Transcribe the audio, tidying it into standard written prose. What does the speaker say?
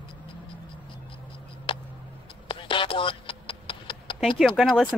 Thank you. I'm going to listen.